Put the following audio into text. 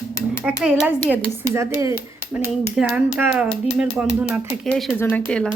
একটা এলাচ দিয়ে দিচ্ছি যাতে মানে ঘ্রাণটা ডিমের গন্ধ না থাকে, সেজন্য একটা এলাচ।